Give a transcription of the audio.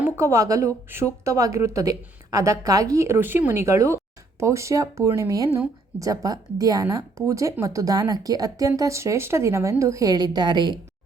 ಮುಖವಾಗಲು ಸೂಕ್ತವಾಗಿರುತ್ತದೆ. ಅದಕ್ಕಾಗಿ ಋಷಿಮುನಿಗಳು ಪೌಷ್ಯ ಪೂರ್ಣಿಮೆಯನ್ನು ಜಪ, ಧ್ಯಾನ, ಪೂಜೆ ಮತ್ತು ದಾನಕ್ಕೆ ಅತ್ಯಂತ ಶ್ರೇಷ್ಠ ದಿನವೆಂದು ಹೇಳಿದ್ದಾರೆ.